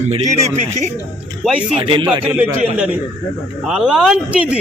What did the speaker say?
టీడీపీకి, వైసీపీ పక్కన పెట్టిందని. అలాంటిది.